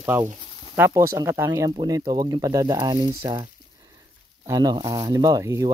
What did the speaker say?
Tapos ang katangian po nito, huwag niyo padadaanin sa halimbawa hihiwa.